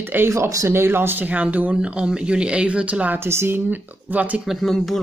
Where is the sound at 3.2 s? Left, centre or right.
Right.